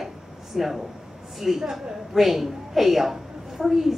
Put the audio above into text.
Snow, sleet, rain, hail, freezing.